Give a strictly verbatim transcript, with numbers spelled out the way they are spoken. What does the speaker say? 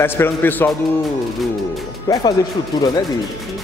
Tá esperando o pessoal do, do... que vai fazer estrutura, né, de...